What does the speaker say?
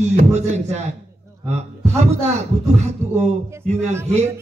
Hojang cha thabuda gutu hatu o yungang he.